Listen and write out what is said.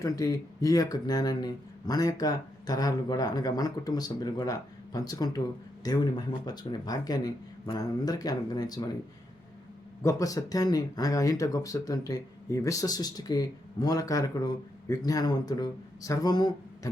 ఈ యొక్క జ్ఞానాన్ని మన యొక్క తరాలు కూడా, అనగా మన కుటుంబ సభ్యులు కూడా పంచుకుంటూ దేవుని మహిమపరచుకునే భాగ్యాన్ని మన అందరికీ అనుగ్రహించమని, గొప్ప సత్యాన్ని, అనగా ఏంటో గొప్ప సత్యం అంటే ఈ విశ్వ సృష్టికి మూలకారకుడు, విజ్ఞానవంతుడు, సర్వము.